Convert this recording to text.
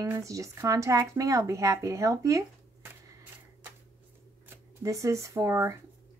Just contact me. I'll be happy to help you. This is for